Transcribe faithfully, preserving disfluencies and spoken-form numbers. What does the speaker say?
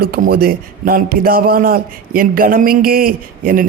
கொடுக்கும்போது, நான் பிதாவானால் என் கனமெங்கே என.